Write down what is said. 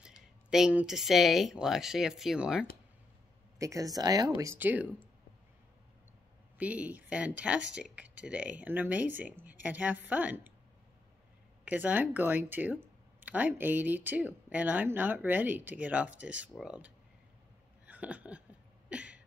Thing to say, well, actually a few more, because I always do. Be fantastic today and amazing and have fun, because I'm going to. I'm 82 and I'm not ready to get off this world.